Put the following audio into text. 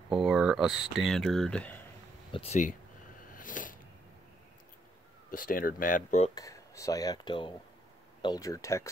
Or a standard, let's see, the standard Madbrook, Cyacto, Eljer Tech